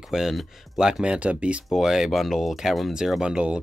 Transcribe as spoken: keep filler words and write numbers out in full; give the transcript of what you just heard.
Quinn, Black Manta, Beast Boy bundle, Catwoman Zero bundle,